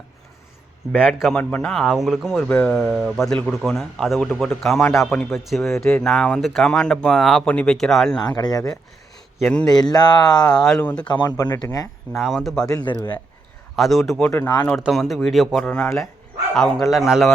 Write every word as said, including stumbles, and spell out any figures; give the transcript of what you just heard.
Bad comment பண்ணால் அவங்களுக்கும் ஒரு பதில் கொடுக்கணும். அதை விட்டு போட்டு கமாண்ட் ஆஃப் பண்ணி வச்சுட்டு நான் வந்து கமாண்டை ஆஃப் பண்ணி வைக்கிற ஆள் நான் கிடையாது. எந்த எல்லா ஆளும் வந்து கமெண்ட் பண்ணட்டுங்க, நான் வந்து பதில் தருவேன். அதை விட்டு போட்டு நான் ஒருத்தன் வந்து வீடியோ போடுறதுனால அவங்கெல்லாம் நல்ல.